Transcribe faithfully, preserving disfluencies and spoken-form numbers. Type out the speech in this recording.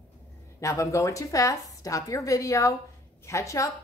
Now, if I'm going too fast, stop your video, catch up.